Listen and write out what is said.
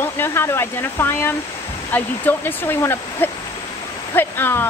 Don't know how to identify them. You don't necessarily want to put